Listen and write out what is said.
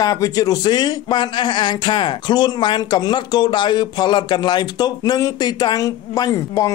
ការពារជាតិរុស្ស៊ីបានអះអាងថា ខ្លួនបានកំណត់គោលដៅផលិតកន្លែងផ្ទុកនិងទីតាំងបាញ់បង។